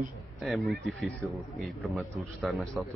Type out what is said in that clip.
É muito difícil e prematuro estar nesta altura.